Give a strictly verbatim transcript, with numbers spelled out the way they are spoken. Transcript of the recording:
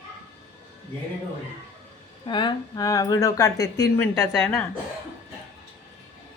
हां हां, व्हिडिओ काढते. तीन मिनिटाचा आहे ना.